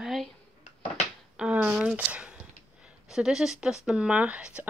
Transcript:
Okay, and so this is just the mat.